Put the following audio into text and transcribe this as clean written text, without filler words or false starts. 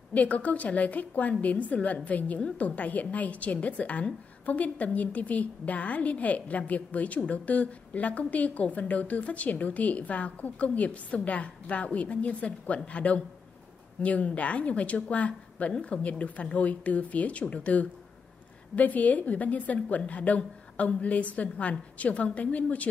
Để có câu trả lời khách quan đến dư luận về những tồn tại hiện nay trên đất dự án, phóng viên Tầm Nhìn TV đã liên hệ làm việc với chủ đầu tư là Công ty Cổ phần Đầu tư Phát triển Đô thị và Khu công nghiệp Sông Đà và Ủy ban Nhân dân quận Hà Đông. Nhưng đã nhiều ngày trôi qua vẫn không nhận được phản hồi từ phía chủ đầu tư. Về phía Ủy ban Nhân dân quận Hà Đông, ông Lê Xuân Hoàn, trưởng phòng Tài nguyên Môi trường.